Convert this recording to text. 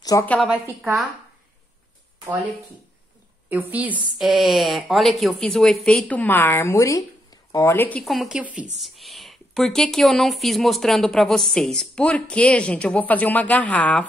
Só que ela vai ficar, olha aqui. Eu fiz, olha aqui, eu fiz o efeito mármore. Olha aqui como que eu fiz. Por que que eu não fiz mostrando pra vocês? Porque, gente, eu vou fazer uma garrafa.